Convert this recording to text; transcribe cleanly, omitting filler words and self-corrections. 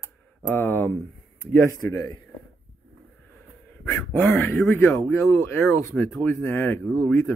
Yesterday. All right, here we go. We got a little Aerosmith, Toys in the Attic, a little Aretha.